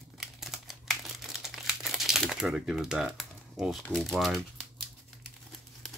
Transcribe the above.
Just try to give it that old school vibe.